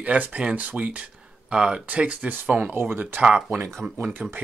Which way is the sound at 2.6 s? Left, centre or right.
Right.